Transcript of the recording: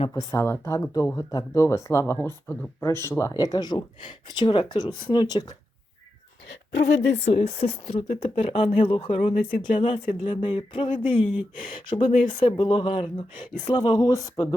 Написала так довго, так довго, слава Господу, пройшла. Я кажу, вчора кажу: "Синочок, проведи свою сестру, ти тепер ангел-охоронець і для нас, і для неї. Проведи її, щоб у неї все було гарно". І слава Господу.